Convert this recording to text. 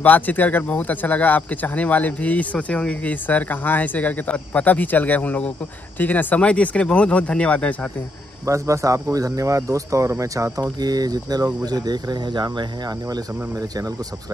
बातचीत कर कर बहुत अच्छा लगा। आपके चाहने वाले भी सोचे होंगे कि सर कहाँ है ऐसे करके, तो पता भी चल गए उन लोगों को, ठीक है ना। समय दिए इसके लिए बहुत बहुत धन्यवाद देना चाहते हैं। बस बस, आपको भी धन्यवाद दोस्त। और मैं चाहता हूँ कि जितने लोग मुझे देख रहे हैं, जान रहे हैं, आने वाले समय में मेरे चैनल को सब्सक्राइब।